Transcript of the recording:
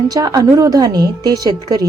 त्यांच्या अनुरोधाने ते शेतकरी.